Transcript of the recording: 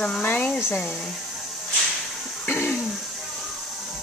Amazing.